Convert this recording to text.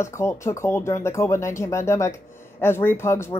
Cult took hold during the COVID-19 pandemic as repugs were